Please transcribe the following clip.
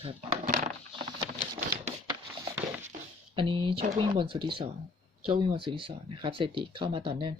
ครับ อันนี้โชควิ่งบนสูตรที่2โชควิ่งบนสูตรที่2นะครับสถิติเข้ามาต่อเนื่อง